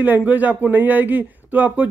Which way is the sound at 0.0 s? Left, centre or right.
Right.